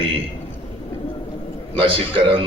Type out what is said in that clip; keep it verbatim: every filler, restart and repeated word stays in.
नाशिककरांनो.